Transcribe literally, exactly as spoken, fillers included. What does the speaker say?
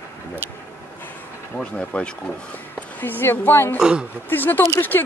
Блядь. Можно я поочкую? Пиздец, Вань, ты же на том прыжке.